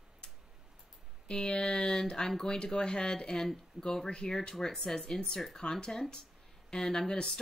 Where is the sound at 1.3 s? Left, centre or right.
Left.